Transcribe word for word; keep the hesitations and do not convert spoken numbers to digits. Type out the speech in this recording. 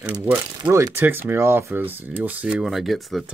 And what really ticks me off is, you'll see when I get to the